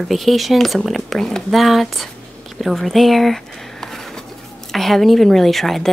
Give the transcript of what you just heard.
Vacation, so I'm gonna bring that, keep it over there. I haven't even really tried